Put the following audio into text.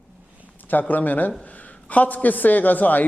자, 그러면은 호치키스에 가서